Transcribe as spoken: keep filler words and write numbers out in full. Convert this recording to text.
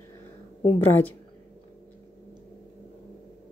убрать.